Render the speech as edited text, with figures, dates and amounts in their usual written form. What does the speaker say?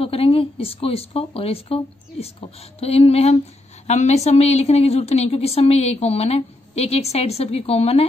करेंगे, इसको, इसको और इसको, इसको। तो इनमें हमें सब में ये लिखने की जरूरत नहीं क्योंकि सब में यही कॉमन है, एक एक साइड सबकी कॉमन है।